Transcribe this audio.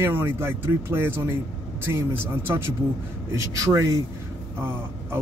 Only like three players on the team is untouchable. It's Trey,